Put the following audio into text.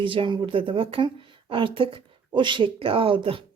Burada da bakın artık o şekli aldı.